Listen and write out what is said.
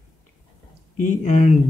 E and